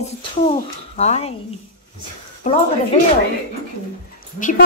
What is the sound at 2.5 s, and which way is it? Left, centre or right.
Speech, left.